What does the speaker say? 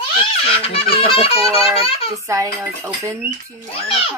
Fiction and me before deciding I was open to animal